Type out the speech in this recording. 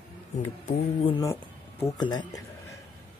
இங்கே பூ இன்னும் பூக்கலை.